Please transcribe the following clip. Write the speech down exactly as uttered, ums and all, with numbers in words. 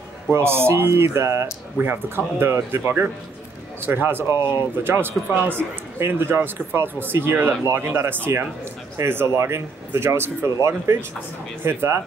We'll see that we have the, the debugger. So it has all the JavaScript files. And in the JavaScript files, we'll see here that login dot S T M is the login, the JavaScript for the login page. Hit that.